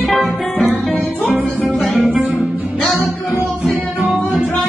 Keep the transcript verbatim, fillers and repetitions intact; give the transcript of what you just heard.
It's Sammy Toots' place. Now the girl's in overdrive.